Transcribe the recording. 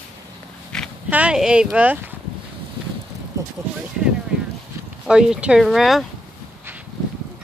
Hi, Ava. Turn around. Oh, you turn around?